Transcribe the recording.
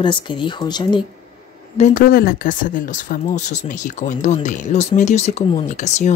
Que dijo Shanik dentro de la Casa de los Famosos México, en donde los medios de comunicación.